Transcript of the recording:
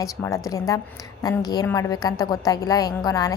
ಮಾಡೋದ್ರಿಂದ ನನಗೆ ಏನು ಮಾಡಬೇಕಂತ ಗೊತ್ತಾಗಿಲ್ಲ. ಹೆಂಗೋ ನಾನೇ.